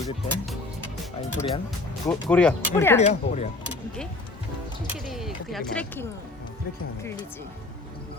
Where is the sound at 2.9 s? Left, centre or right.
Left.